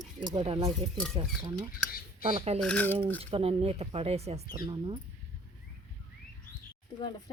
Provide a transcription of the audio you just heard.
ఇవి కూడా అలాగే తీసేస్తాను. తలకాయలు ఎన్ని ఏం ఉంచుకొని అన్నీ అయితే పడేసేస్తున్నాను. ఇదిగోండి.